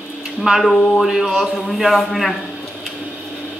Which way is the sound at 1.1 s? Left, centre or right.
Centre.